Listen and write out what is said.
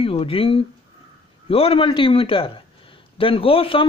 Using your multimeter. Then go some.